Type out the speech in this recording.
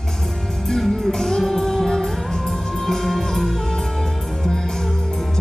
You look so fine, she places.